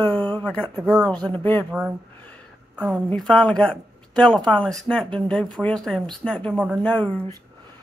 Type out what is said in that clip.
I got the girls in the bedroom. He finally got, Stella finally snapped him day before yesterday and snapped him on the nose.